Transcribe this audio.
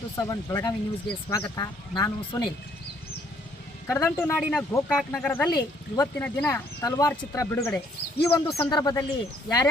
7 ಬೆಳಗಾವಿ ನ್ಯೂಸ್ಗೆ ಸ್ವಾಗತ. ನಾನು ಸುನಿಲ್. ಕಡದಂಟು ನಾಡಿನ ಗೋಕಾಕ್ ನಗರದಲ್ಲಿ ಇವತ್ತಿನ ದಿನ ತಲ್ವಾರ್ ಚಿತ್ರ ಬಿಡುಗಡೆ. ಈ ಒಂದು ಸಂದರ್ಭದಲ್ಲಿ ಯಾರ್ಯಾರು